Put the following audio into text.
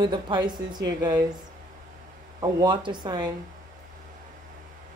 With the Pisces here, guys. A water sign.